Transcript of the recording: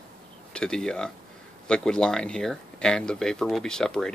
To the liquid line here, and the vapor will be separated.